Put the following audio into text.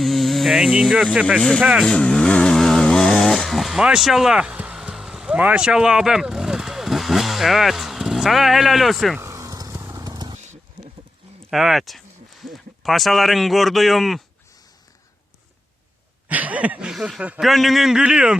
Engin Göktepe süper. Maşallah. Maşallah abim. Evet. Sana helal olsun. Evet. Pasaların kurduyum. Gönlünün gülüyüm.